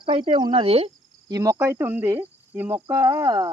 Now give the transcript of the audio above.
అయితే ఉన్నది, ఈ మొక్క అయితే ఉంది. ఈ మొక్క.